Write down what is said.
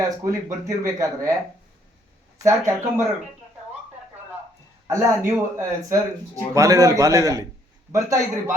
ಸ್ಕೂಲಿಗೆ ಬರ್ತಿರ್ಬೇಕಾದ್ರೆ ಸರ್ ಕರ್ಕೊಂಬರೋರು ಅಲ್ಲ ನೀವು ಸರ್? ಬಾಲ್ಯದಲ್ಲಿ. ಬರ್ತಾ ಇದ್ರಿ.